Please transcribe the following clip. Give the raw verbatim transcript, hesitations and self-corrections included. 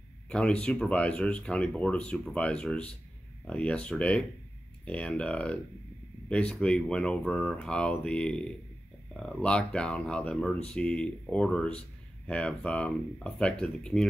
County Supervisors, County Board of Supervisors uh, yesterday, and uh, basically went over how the uh, lockdown, how the emergency orders have um, affected the community.